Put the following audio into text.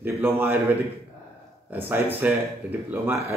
Diploma Ayurvedic science है, diploma.